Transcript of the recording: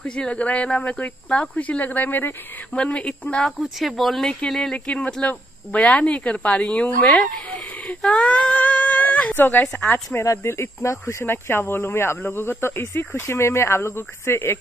खुशी लग रहा है ना, मेरे को इतना खुशी लग रहा है, मेरे मन में इतना कुछ है बोलने के लिए, लेकिन मतलब बयान नहीं कर पा रही हूँ मैं। सो गाइस, आज मेरा दिल इतना खुश है ना, क्या बोलूँ मैं आप लोगों को। तो इसी खुशी में मैं आप लोगों से एक